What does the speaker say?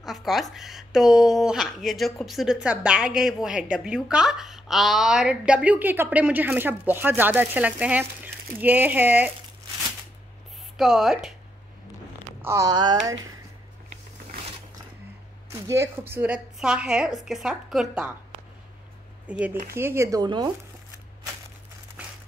Of course. तो हाँ, ये जो खूबसूरत सा बैग है वो है W का, और W के कपड़े मुझे हमेशा बहुत ज़्यादा अच्छे लगते हैं। ये है स्कर्ट और ये खूबसूरत सा है उसके साथ कुर्ता। ये देखिए, ये दोनों।